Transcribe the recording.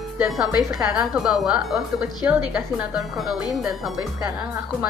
Dan sampai sekarang kebawa, waktu kecil dikasih nonton Coraline dan sampai sekarang aku